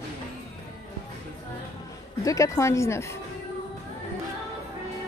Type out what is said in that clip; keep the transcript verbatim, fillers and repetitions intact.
deux quatre-vingt-dix-neuf.